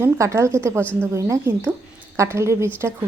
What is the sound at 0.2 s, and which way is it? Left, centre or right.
Speech, right.